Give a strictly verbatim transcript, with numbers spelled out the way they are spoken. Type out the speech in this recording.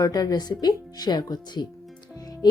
পরোটার recipe share করছি।